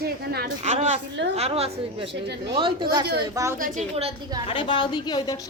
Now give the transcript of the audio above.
এখানে আরো আরো আছে, আরো আছে ওই পাশে, ওই তো গাছে বাউ দিকে। আরে বাউ দিকে ওই দেখ।